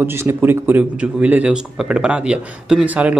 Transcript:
जिसने पूरे के पूरे जो विलेज है उसको पपेट बना दिया। तुम इन सारे।